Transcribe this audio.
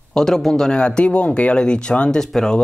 Otro punto negativo, aunque ya lo he dicho antes, pero lo